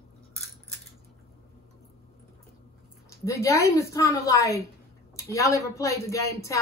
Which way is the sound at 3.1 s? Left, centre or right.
Centre.